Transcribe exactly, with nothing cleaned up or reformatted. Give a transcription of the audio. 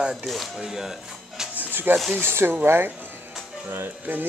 Idea. What do you got? Since you got these two, right? Right. Then.